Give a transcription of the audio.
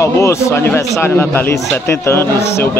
Almoço, aniversário natalício, 70 anos do seu.